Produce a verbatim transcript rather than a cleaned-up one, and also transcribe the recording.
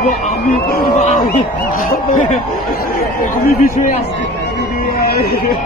আমি আমি বিষয়ে আসছি।